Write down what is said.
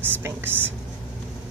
Sphinx.